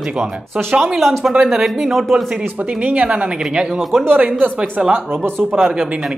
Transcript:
தெரிஞ்சுக்குவாங்க. So Xiaomi launch பண்ற இந்த Redmi Note 12 series பத்தி நீங்க என்ன நினைக்கிறீங்க? இவங்க கொண்டு வர இந்த ஸ்பெக்ஸ் எல்லாம் ரொம்ப சூப்பரா இருக்கு அப்படின்னு.